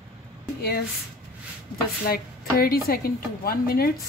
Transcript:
Is just like 30 seconds to 1 minute.